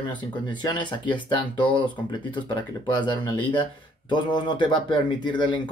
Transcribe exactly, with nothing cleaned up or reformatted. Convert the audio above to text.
Términos y condiciones. Aquí están todos completitos para que le puedas dar una leída. De todos modos, no te va a permitir darle en